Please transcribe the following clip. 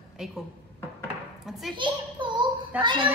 Equal. That's it. Equal? That's my